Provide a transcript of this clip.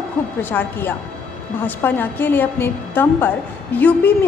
खूब प्रचार किया। भाजपा ने अकेले अपने दम पर यूपी में।